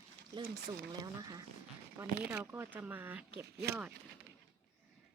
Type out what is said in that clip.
เริ่มสูงแล้วนะคะ วันนี้เราก็จะมาเก็บยอด